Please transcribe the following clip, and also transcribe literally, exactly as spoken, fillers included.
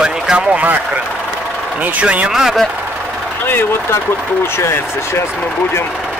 Никому нахрен ничего не надо. Ну и вот так вот получается. Сейчас мы будем.